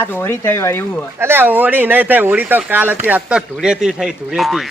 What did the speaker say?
આ તો હોળી થઈ વળી એવું હોય. અલે હોળી નહીં થઈ, હોળી તો કાલ હતી, આજ તો ધૂળેટી થઈ, ધૂળેટી.